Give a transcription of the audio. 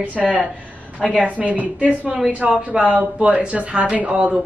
To, I guess maybe this one we talked about, but it's just having all the